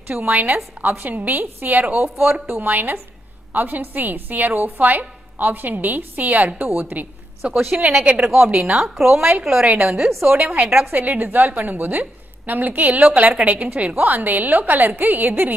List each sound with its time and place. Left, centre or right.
0.3 s a woman's voice: right
2.7 s a woman's voice: right
7.5 s speech: centre
10.2 s a woman's voice: right